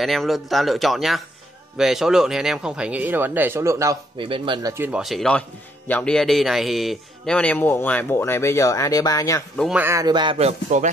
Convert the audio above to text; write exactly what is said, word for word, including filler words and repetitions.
Anh em ta lựa chọn nhá. Về số lượng thì anh em không phải nghĩ là vấn đề số lượng đâu, vì bên mình là chuyên bỏ sỉ rồi. Dòng đê a đê này thì nếu anh em mua ở ngoài bộ này bây giờ a đê ba nha, đúng mã a đê ba.